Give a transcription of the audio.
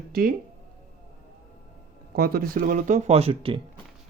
কতটি ছিল বলো তো? 65।